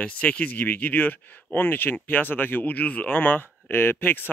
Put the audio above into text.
8 gibi gidiyor. Onun için piyasadaki ucuz ama pek